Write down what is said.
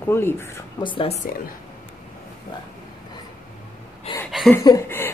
Com o livro. Mostrar a cena. Lá.